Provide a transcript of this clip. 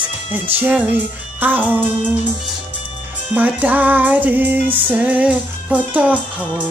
And Cheerios. My daddy said put the